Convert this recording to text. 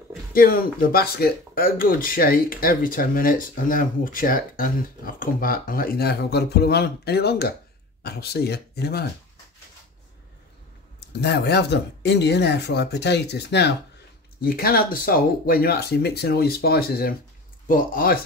Give them the basket a good shake every 10 minutes, and then we'll check, and I'll come back and let you know if I've got to put them on any longer. And I'll see you in a moment. Now we have them, Indian Airfried potatoes. Now, you can add the salt when you're actually mixing all your spices in, but I